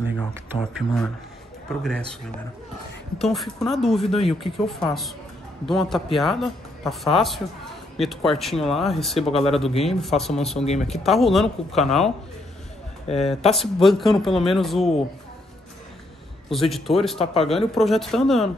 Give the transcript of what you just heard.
Legal, que top, mano. Progresso, galera. Então eu fico na dúvida aí, o que que eu faço? Dou uma tapeada, tá fácil. Meto o quartinho lá, recebo a galera do game, faço a mansão game aqui. Tá rolando com o canal. Tá se bancando pelo menos os editores, tá pagando e o projeto tá andando.